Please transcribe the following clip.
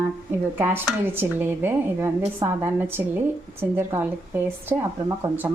இது காஷ்மீரி சில்லி. இது வந்து சாதாரண chilli, ginger garlic paste, அப்புறமா கொஞ்சமாக.